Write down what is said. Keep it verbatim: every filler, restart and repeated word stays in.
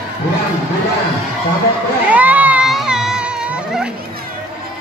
Kurang, kurang, sampai.